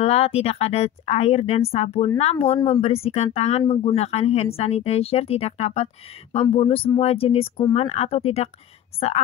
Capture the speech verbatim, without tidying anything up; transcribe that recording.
Tidak ada air dan sabun. Namun, membersihkan tangan menggunakan hand sanitizer tidak dapat membunuh semua jenis kuman atau tidak.